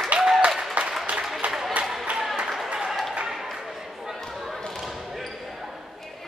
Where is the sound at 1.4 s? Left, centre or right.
Right.